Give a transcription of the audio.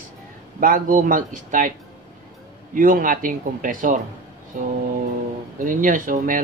Bago mag-start yung ating compressor. So, ganun yun. So, meron